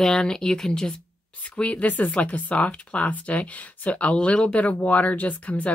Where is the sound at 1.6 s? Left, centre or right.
Left.